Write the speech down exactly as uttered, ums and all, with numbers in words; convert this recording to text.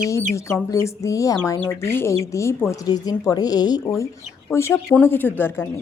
B complex দিই, amino দিই, এই দিই, পঁয়ত্রিশ দিন পরে এই ওই, ওই সব কোনো কিছুর দরকার নেই।